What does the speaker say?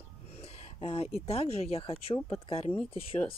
И также я хочу подкормить еще.